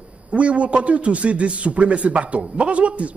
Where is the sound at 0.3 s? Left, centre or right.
Right.